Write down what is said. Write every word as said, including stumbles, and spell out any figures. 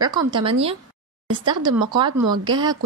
رقم تمانية، نستخدم مقاعد موجهة.